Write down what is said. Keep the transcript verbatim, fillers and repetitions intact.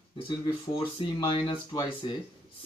This will be four c minus twice a.